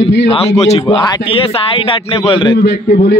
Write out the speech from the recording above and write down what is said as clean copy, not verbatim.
हम कुछ हटिए, साइड हटने बोल रहे। बैठ के बोलिए।